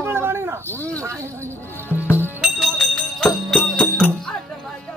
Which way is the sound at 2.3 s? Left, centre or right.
Centre.